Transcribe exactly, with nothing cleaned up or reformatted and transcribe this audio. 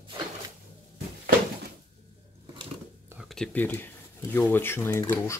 Так, теперь елочные игрушки.